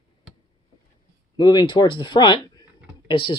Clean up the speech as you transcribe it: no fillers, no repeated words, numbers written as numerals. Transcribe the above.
Moving towards the front, this is